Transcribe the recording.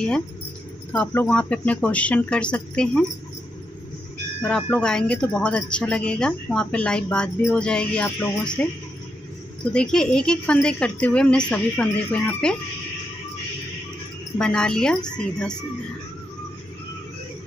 है, तो आप लोग वहाँ पे अपने क्वेश्चन कर सकते हैं और आप लोग आएंगे तो बहुत अच्छा लगेगा, वहाँ पे लाइव बात भी हो जाएगी आप लोगों से। तो देखिए एक एक फंदे करते हुए हमने सभी फंदे को यहाँ पे बना लिया सीधा सीधा।